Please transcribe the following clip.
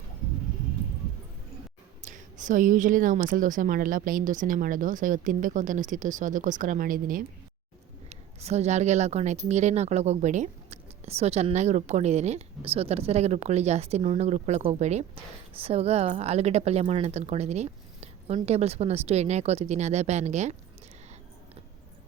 So usually ನಾವು ಮಸಾಲೆ ದೋಸೆ ಮಾಡಲ್ಲ, plain ದೋಸೆನೇ ಮಾಡೋದು. ಸೊ ಇವತ್ತು ತಿನ್ನಬೇಕು ಅಂತ ಅನ್ನಿಸ್ತಿತ್ತು, ಸೊ ಅದಕ್ಕೋಸ್ಕರ ಮಾಡಿದ್ದೀನಿ. ಸೊ ಜಾರ್ಗೆಲ್ಲ ಹಾಕೊಂಡಾಯ್ತು, ನೀರೇನು ಹಾಕೊಳಕ್ಕೆ ಹೋಗಬೇಡಿ. ಸೊ ಚೆನ್ನಾಗಿ ರುಬ್ಕೊಂಡಿದ್ದೀನಿ. ಸೊ ತರತರಾಗಿ ರುಬ್ಕೊಳ್ಳಿ, ಜಾಸ್ತಿ ನುಣ್ಣಗೆ ರುಬ್ಕೊಳ್ಳೋಕೆ ಹೋಗಬೇಡಿ. ಸೊ ಇವಾಗ ಆಲೂಗಡ್ಡೆ ಪಲ್ಯ ಮಾಡೋಣ ಅಂತ ಅಂದ್ಕೊಂಡಿದ್ದೀನಿ. 1 ಟೇಬಲ್ ಸ್ಪೂನಷ್ಟು ಎಣ್ಣೆ ಹಾಕೋತಿದ್ದೀನಿ ಅದೇ ಪ್ಯಾನ್ಗೆ.